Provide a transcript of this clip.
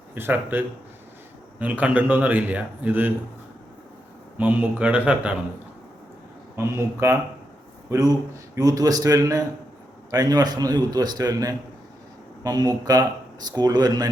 ഈ ഷർട്ട് നിങ്ങൾ കണ്ടിട്ടുണ്ടോയെന്നറിയില്ല. ഇത് മമ്മൂക്കയുടെ ഷർട്ടാണത്. മമ്മൂക്ക ഒരു യൂത്ത് ഫെസ്റ്റിവലിന്, കഴിഞ്ഞ വർഷം യൂത്ത് ഫെസ്റ്റിവലിന് മമ്മൂക്ക സ്കൂളിൽ വരുന്ന.